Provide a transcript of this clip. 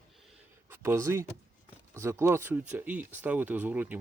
В пази, заклацуються і ставите у зворотньому.